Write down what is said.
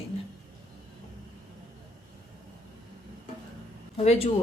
હવે જુઓ.